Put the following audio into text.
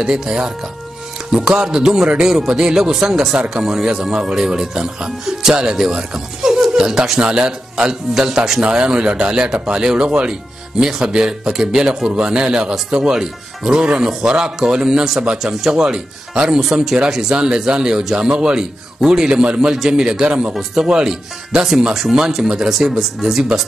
دې تیار کا. نو کار د دومره ډېرو په دې لږو څنګه سر کم؟ نو یا زما وړې وړې تنخوا چاله دې ورکم؟ دلته اشنایانو له ډالۍ ټپالې وړه غواړي، میخه پکې بېله قربانۍ له اغسته غواړي، وروره نو خوراک کول هم نن سبا چمچه غواړي، هر موسم چې راشي ځان له یو جامه غواړي، اوړي له ململ، ژمي له ګرم اغوسته غواړي. داسې ماشومان چې مدرسې د ځي.